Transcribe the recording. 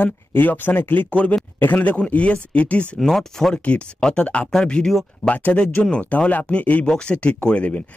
এই অপশানে ক্লিক করবেন। এখানে দেখুন yes it is not for kids, অর্থাৎ আপনার ভিডিও বাচ্চাদের জন্য, তাহলে আপনি এই বক্সে ঠিক করে দেবেন।